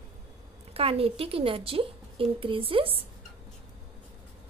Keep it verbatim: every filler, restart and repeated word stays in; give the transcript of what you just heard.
Kinetic energy increases.